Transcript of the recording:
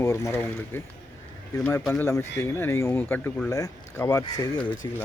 ஒரு மரம் உங்களுக்கு. இது மாதிரி பந்தல் அமைச்சிட்டிங்கன்னா நீங்கள் உங்கள் கட்டுக்குள்ளே கவாத்து செய்து அதை வச்சுக்கலாம்.